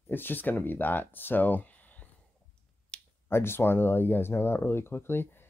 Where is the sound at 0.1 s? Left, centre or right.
Left.